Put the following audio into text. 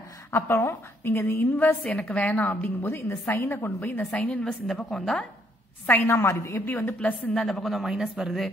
அப்புறம் நீங்கள் இந்த இன்வெர்ஸ் எனக்கு வேணாம் அப்படிங்கும்போது இந்த சைனை கொண்டு போய் இந்த சைன் இன்வெர்ஸ் இந்த பக்கம் வந்தால் சைனாக மாறிடுது. எப்படி வந்து ப்ளஸ் இருந்தால் அந்த பக்கம் தான் மைனஸ் வருது.